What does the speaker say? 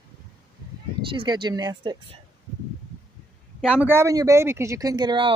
She's got gymnastics. Yeah, I'm grabbing your baby because you couldn't get her out.